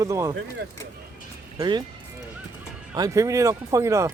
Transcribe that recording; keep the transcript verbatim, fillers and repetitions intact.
그러더만. 배민? 아니, 배민이나 쿠팡이나.